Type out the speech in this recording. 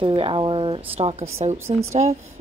Through our stock of soaps and stuff.